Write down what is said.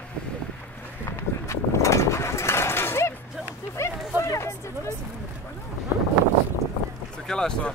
C'est quel âge, toi?